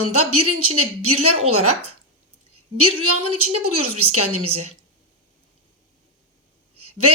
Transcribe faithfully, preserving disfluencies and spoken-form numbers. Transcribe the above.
Birin içinde birler olarak bir rüyanın içinde buluyoruz biz kendimizi. Ve